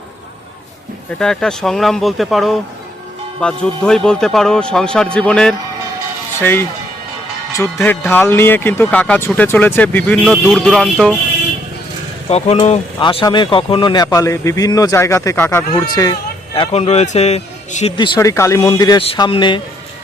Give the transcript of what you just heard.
এটা একটা সংগ্রাম বলতে পারো বা যুদ্ধই বলতে পারো সংসার জীবনের। সেই যুদ্ধের ঢাল নিয়ে কিন্তু কাকা ছুটে চলেছে বিভিন্ন দূর দূরান্ত, কখনো আসামে কখনো নেপালে, বিভিন্ন জায়গাতে কাকা ঘুরছে। এখন রয়েছে সিদ্ধেশ্বরী কালী মন্দিরের সামনে।